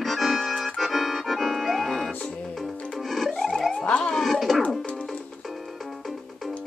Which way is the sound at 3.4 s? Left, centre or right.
Centre.